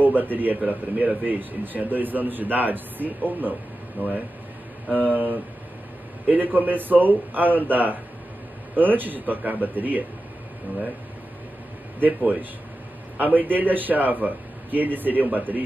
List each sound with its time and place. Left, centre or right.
0.1 s speech: right
12.0 s speech: right